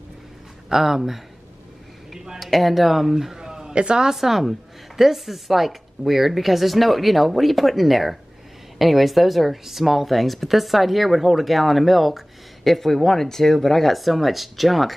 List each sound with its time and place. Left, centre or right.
0.7 s speech: centre
2.3 s speech: centre
3.3 s a sound: centre
4.1 s a woman's voice: centre